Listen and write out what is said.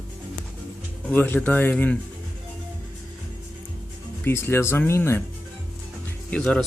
Виглядає він після заміни. І зараз.